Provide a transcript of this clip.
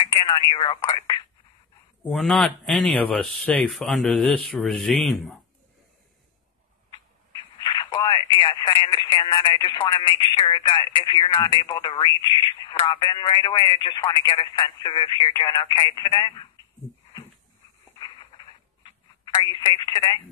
In on you real quick. We're not any of us safe under this regime. Well, yes, I understand that. I just want to make sure that if you're not able to reach Robin right away, I just want to get a sense of if you're doing okay today. Are you safe today?